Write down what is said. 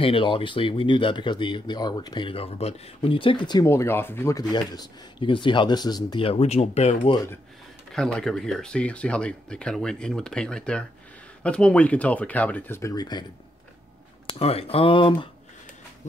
Painted, obviously. We knew that because the artwork's painted over. But when you take the T-molding off, if you look at the edges, you can see how this isn't the original bare wood, kind of like over here. See how they kind of went in with the paint right there? That's one way you can tell if a cabinet has been repainted. All right.